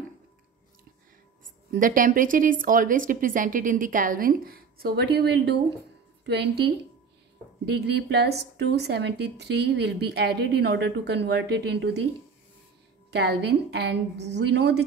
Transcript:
The temperature is always represented in the Kelvin. So what you will do, 20 degree plus 273 will be added in order to convert it into the Kelvin, and we know the